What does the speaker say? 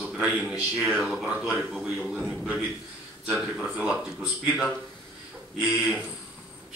України ще лабораторії по виявленню ковід в Центрі профілактики СПІДа. І